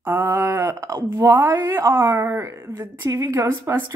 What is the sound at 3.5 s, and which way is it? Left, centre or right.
Speech, right.